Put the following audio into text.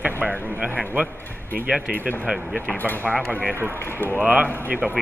Các bạn ở Hàn Quốc những giá trị tinh thần, giá trị văn hóa và nghệ thuật của dân tộc Việt.